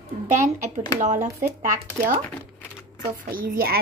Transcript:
Then I put all of it back here. So for easier.